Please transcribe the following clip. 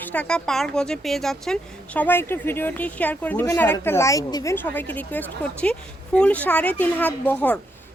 টাকা পার গজে পেয়ে যাচ্ছেন। সবাই একটু ভিডিওটি শেয়ার করে দিবেন আর একটা লাইক দিবেন, সবাইকে রিকোয়েস্ট করছি। ফুল 3.5 হাত বহর।